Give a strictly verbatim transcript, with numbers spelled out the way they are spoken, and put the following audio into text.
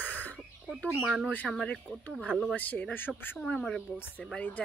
কত মানুষ আমারে কত ভালোবাসে, এরা সব সময় আমারে বলছে বাড়ি।